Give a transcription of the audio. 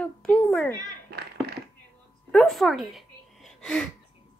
A boomer. Who farted?